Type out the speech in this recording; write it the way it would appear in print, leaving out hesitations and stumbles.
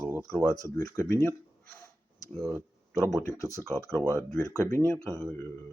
Открывается дверь в кабинет. Работник ТЦК открывает дверь в кабинет.